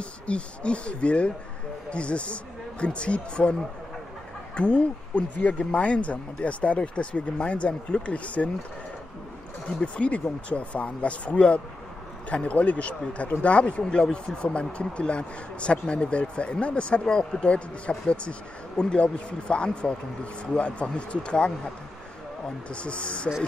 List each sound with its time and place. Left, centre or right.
0.3 s a man's voice: left
4.6 s a man's voice: left
9.7 s a man's voice: left
22.7 s a man's voice: left